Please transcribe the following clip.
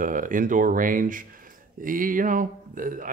indoor range. You know,